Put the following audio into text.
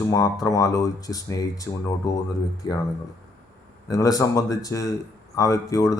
മാത്രം ആലോചിച്ച് സ്നേഹിച്ച് മുന്നോട്ട് പോകുന്നൊരു വ്യക്തിയാണ് നിങ്ങൾ. നിങ്ങളെ സംബന്ധിച്ച് ആ വ്യക്തിയോട്.